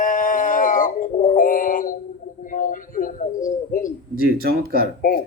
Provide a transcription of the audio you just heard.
জি, চমৎকার।